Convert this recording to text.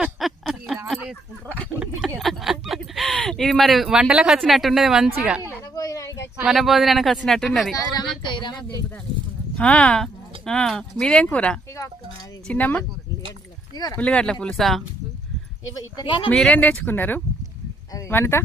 ఇది మరి వంటలకు వచ్చినట్టున్నది, మంచిగా మన భోజనానికి వచ్చినట్టున్నది. మీదేం కూర చిన్నమ్మ? ఉల్లిగడ్డల పులుసా? మీరేం తెచ్చుకున్నారు వనిత?